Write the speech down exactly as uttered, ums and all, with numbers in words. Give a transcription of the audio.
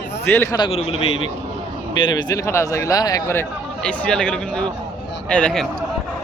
Jail খাটা গরুগুলো বে- বে- বের হবে, জেল খাটা যেগুলা একবারে এই সিরিয়ালে গুলো কিন্তু এই দেখেন।